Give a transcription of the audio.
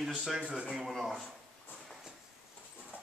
Just a second, because I think it went off.